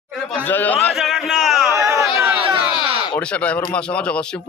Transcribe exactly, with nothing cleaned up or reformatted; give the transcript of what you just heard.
ଜୟ Jagannath. Odisha driver ମହାସଂଘ ଜଗତସିଂହପୁର।